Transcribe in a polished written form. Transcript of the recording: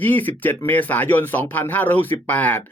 27 เมษายน 2568